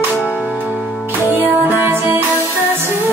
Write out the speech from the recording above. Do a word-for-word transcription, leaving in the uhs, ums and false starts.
피어나지 않다.